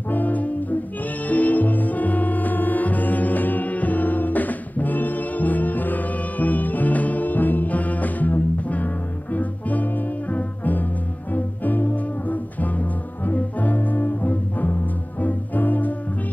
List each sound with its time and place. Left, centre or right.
0.1 s music: left